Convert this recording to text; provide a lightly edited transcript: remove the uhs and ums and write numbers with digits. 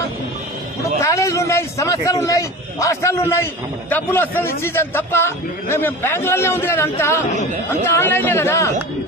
ఇప్పుడు కాలేజీలు ఉన్నాయి, సమస్యలు ఉన్నాయి, హాస్టళ్ళు ఉన్నాయి, డబ్బులు వస్తుంది సీజన్ తప్ప మేము బ్యాంకులలోనే ఉంది కదా, అంతా ఆన్లైనే కదా.